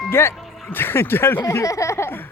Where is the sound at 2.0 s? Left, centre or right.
Left.